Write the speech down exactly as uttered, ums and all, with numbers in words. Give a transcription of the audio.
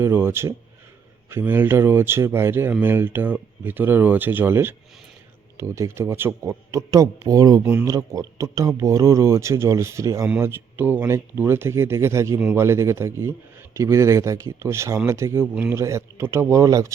রয়েছে। ফিমেলটা রয়েছে বাইরে আর মেলটা ভিতরে রয়েছে জলের। তো দেখতে পাচ্ছ কতটা বড় বন্ধুরা, কতটা বড় রয়েছে জলহস্তী। আমরা তো অনেক দূরে থেকে দেখে থাকি, মোবাইলে দেখে থাকি, টিভিতে দেখে থাকি, তো সামনে থেকেও বন্ধুরা এতটা বড় লাগছে।